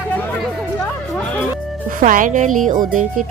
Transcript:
Finally ওদেরকে।